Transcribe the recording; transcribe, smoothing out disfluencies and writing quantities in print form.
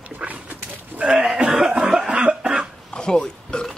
Holy.